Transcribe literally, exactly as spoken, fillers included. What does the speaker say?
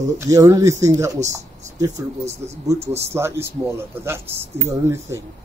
The only thing that was different was the boot was slightly smaller, but that's the only thing.